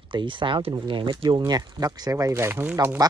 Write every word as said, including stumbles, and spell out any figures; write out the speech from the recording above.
Tỷ sáu trên một ngàn mét vuông nha. Đất sẽ quay về hướng đông bắc.